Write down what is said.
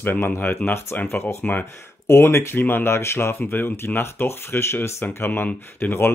Wenn man halt nachts einfach auch mal ohne Klimaanlage schlafen will und die Nacht doch frisch ist, dann kann man den Roller